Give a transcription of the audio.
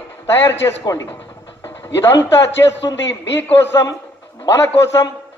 తయారు చేసుకోండి. ఇదంతా చేస్తుంది మీకోసం, మన కోసం.